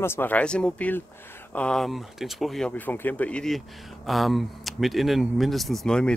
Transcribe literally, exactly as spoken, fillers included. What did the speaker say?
Wir es mal Reisemobil. Ähm, den Spruch hier habe ich vom Camper Edi. Ähm, mit innen mindestens neun Meter.